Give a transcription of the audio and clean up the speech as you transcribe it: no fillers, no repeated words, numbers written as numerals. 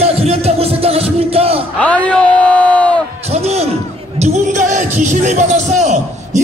그렸다고 생각하십니까? 아니요! 저는 누군가의 지시를 받아서.